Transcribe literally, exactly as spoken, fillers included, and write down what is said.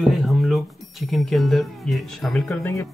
जो है हम लोग चिकन के अंदर ये शामिल कर देंगे।